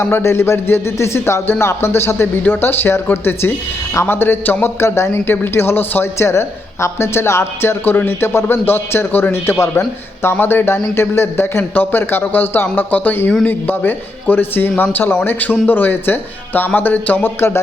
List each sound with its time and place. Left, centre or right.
0.0 s a man's voice: left
17.2 s a man's voice: left